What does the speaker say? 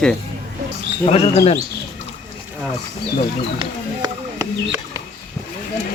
নেন।